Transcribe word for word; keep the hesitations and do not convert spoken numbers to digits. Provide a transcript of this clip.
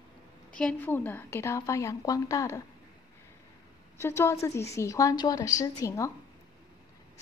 天赋呢，给它发扬光大的，就做自己喜欢做的事情哦。